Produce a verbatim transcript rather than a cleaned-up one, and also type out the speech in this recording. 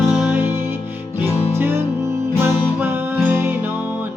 คิดถึงบ้างไหมนอน